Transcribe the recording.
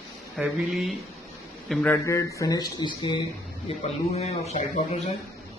Heavily embroidered finished इसके ये पल्लू हैं और साइड बॉर्डर्स हैं।